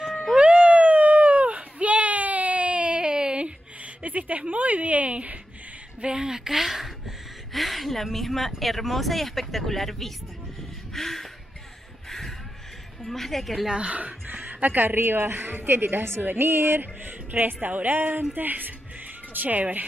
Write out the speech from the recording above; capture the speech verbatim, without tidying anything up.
¡Uh! ¡Bien! Lo hiciste muy bien. Vean acá la misma hermosa y espectacular vista. Más de aquel lado. Acá arriba, tienditas de souvenir, restaurantes. Chévere.